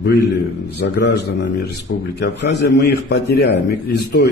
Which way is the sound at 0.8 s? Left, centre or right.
Left.